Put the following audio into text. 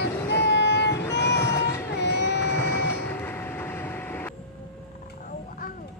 Au, au.